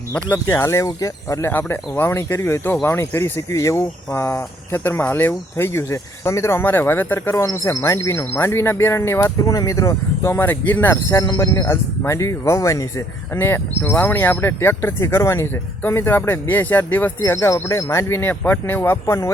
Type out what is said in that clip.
મતલબ કે હાલે એવું કે એટલે આપણે વાવણી કરવી હોય તો વાવણી કરી શકીએ એવું ખેતરમાં હાલે એવું થઈ ગયું છે. તો મિત્રો, અમારે વાવેતર કરવાનું છે માંડવીનું. માંડવીના બિયારણની વાત કરું ને મિત્રો, તો અમારે ગિરનાર 4 નંબરની આજ માંડવી વાવવાની છે અને વાવણી આપણે ટ્રેક્ટરથી કરવાની છે. તો મિત્રો, આપણે 2-4 દિવસથી અગાઉ આપણે માંડવીને પટને એવું આપવાનું હોય.